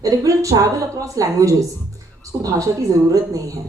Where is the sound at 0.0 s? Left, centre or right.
Right.